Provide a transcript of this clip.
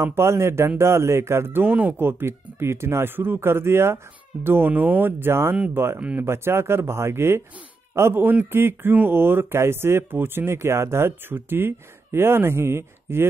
रामपाल ने डंडा लेकर दोनों को पीटना शुरू कर दिया। दोनों जान बचाकर भागे। अब उनकी क्यों और कैसे पूछने की आदत छूटी या नहीं, ये।